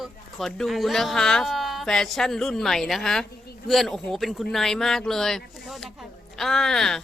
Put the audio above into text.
ขอดูนะคะ แฟชั่นรุ่นใหม่นะคะ เพื่อนโอ้โหเป็นคุณนายมากเลย